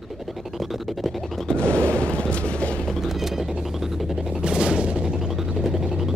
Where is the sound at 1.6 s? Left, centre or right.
Right.